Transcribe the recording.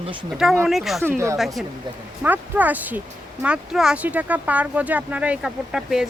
এটা অনেক সুন্দর দেখেন, মাত্র 80 টাকা পার গজে আপনারা এই কাপড়টা পেয়ে।